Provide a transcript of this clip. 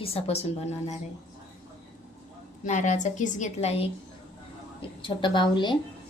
किसापासून बनवणार आहे. नारळाचा किस घेतला, एक एक छोटं बाऊल आहे.